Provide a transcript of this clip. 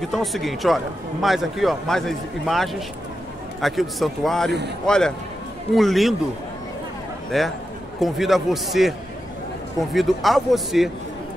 Então é o seguinte, olha, mais aqui, ó, mais as imagens aqui do santuário. Olha, um lindo, né? Convido a você.